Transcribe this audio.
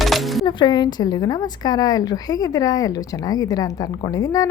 Hello friends, ಎಲ್ರಿಗೂ ನಮಸ್ಕಾರ. ಎಲ್ಲರೂ ಹೇಗಿದ್ದೀರಾ? ಎಲ್ಲರೂ ಚೆನ್ನಾಗಿದ್ದೀರಾ ಅಂತ ಅಂದ್ಕೊಂಡಿದ್ದೀನಿ. ನಾನು.